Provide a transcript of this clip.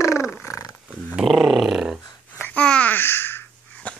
Brrr. Ah.